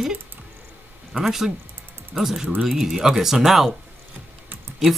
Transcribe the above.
That was actually really easy. Okay, so now, if